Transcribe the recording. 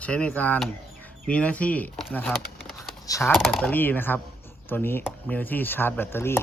ใช้ในการ มีหน้าที่นะครับ ชาร์จแบตเตอรี่นะครับ ตัวนี้มีหน้าที่ชาร์จแบตเตอรี่